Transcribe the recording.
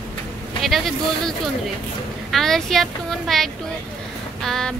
এটা হচ্ছে দুলদুল চুনরি। আমাদের শিহাব সুমন ভাই একটু।